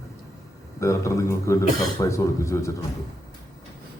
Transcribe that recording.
Director നിങ്ങൾക്ക് വേണ്ടി ഒരു സർപ്രൈസ് ഒളിപ്പിച്ച് വെച്ചിട്ടുണ്ട്.